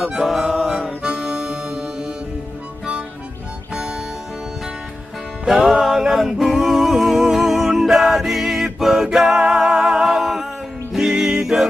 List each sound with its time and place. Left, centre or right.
0.0 s music: centre
3.7 s music: centre
5.5 s music: centre